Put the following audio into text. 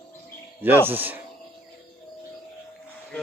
Yes.